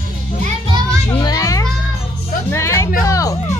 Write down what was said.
Né? Né, então?